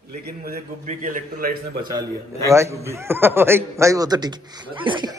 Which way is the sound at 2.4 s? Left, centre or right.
Centre.